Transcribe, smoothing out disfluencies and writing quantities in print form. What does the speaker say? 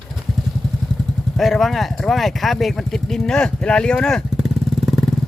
เฮ้ยระวังอ่ะระวังไอ้ขาเบรกมันติดดินเนอะเวลาเลี้ยวเนอะ